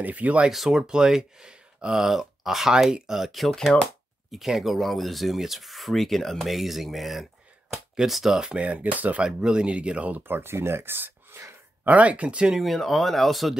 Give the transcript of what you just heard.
If you like swordplay, a high kill count, you can't go wrong with Uzumi. It's freaking amazing, man. Good stuff, man. Good stuff. I really need to get a hold of part 2 next. All right, continuing on, I also